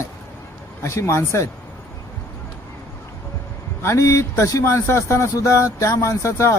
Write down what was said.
अशी माणसं आहेत. आणि तशी माणसं असताना सुद्धा त्या माणसाचा.